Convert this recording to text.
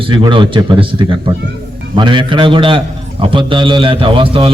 కూడా వచ్చే పరిస్థితి కనపడ్డా. మనం ఎక్కడా కూడా అబద్ధాలు లేకపోతే అవాస్తవాలు.